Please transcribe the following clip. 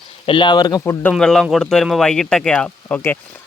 എല്ലാവർക്കും ഫുഡും വെള്ളവും കൊടുത്തു വരുമ്പോൾ വൈകിട്ടൊക്കെ ആവും. ഓക്കെ.